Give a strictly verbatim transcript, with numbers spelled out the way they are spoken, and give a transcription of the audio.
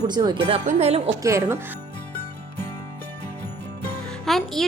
കുടിച്ച് നോക്കിയത്. അപ്പോൾ എന്തായാലും ഓക്കെ ആയിരുന്നു. ആൻഡ് ഈ.